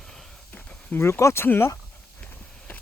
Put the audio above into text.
물 꽉 찼나?